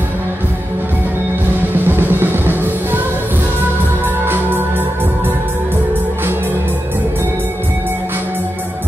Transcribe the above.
(no speech)